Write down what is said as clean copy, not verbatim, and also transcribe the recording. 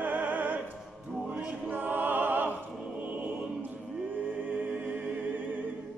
Durch Nacht und Wind.